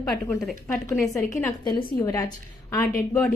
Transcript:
పట్టుకుంటుంది. పట్టుకునేసరికి నాకు తెలుసు యువరాజ్, ఆ డెడ్ బాడీ.